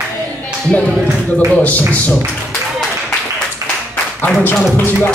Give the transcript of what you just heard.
Let the redeemed of the Lord say so. I wasn't trying to put you out.